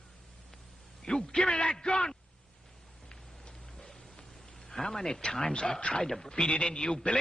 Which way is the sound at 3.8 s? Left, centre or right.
Left.